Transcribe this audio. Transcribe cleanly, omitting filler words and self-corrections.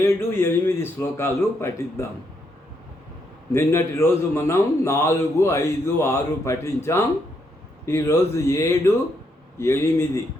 7, 8 శ్లోకాలు పఠిద్దాం. నిన్నటి రోజు మనం 4, 5, 6 పఠించాం. ఈరోజు 7, 8.